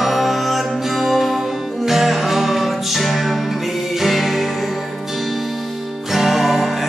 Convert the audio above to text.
Adnom ne hadd semmiért, ha.